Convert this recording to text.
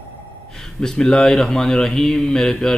बिस्मिल्लाहिर्रहमानिर्रहीम। मेरे प्यारे।